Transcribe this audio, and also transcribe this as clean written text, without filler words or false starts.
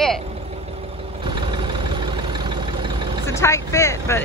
It's a tight fit, but